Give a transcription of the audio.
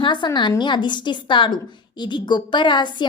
సింహాసనాన్ని అధిష్ఠిస్తాడు. ఇది గొప్ప రహస్యం.